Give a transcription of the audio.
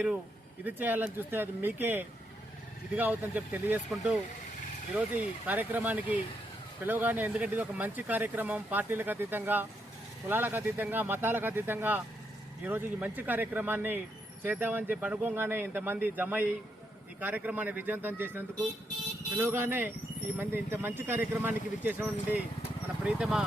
మీరు ఇది చేయాలని చూస్తే అది మీకే ఇదిగా అవుతుందని చెప్పి తెలియజేసుకుంటూ ఈరోజు ఈ కార్యక్రమానికి పిలవగానే, ఎందుకంటే ఇది ఒక మంచి కార్యక్రమం, పార్టీలకు అతీతంగా, కులాలకు అతీతంగా, మతాలకు అతీతంగా ఈరోజు ఈ మంచి కార్యక్రమాన్ని చేద్దామని చెప్పి అనుకోగానే ఇంతమంది జమ అయ్యి ఈ కార్యక్రమాన్ని విజయవంతం చేసినందుకు, పిలవగానే ఈ మంది ఇంత మంచి కార్యక్రమానికి విచ్చేసినటువంటి మన ప్రీతమ.